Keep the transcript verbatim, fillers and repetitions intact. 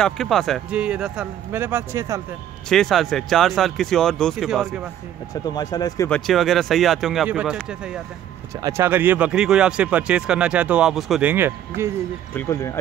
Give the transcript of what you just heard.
आपके पास है? जी, ये दस साल मेरे पास, छः साल से। छः साल से, चार साल किसी और दोस्त के पास। किसी और के पास। अच्छा, तो माशाल्लाह इसके बच्चे वगैरह सही आते होंगे आपके पास? बच्चे अच्छे सही आते हैं। अच्छा अच्छा, अगर ये बकरी कोई आपसे परचेज़ करना चाहे तो आप उसको देंगे? जी जी जी बिल्कुल देंगे।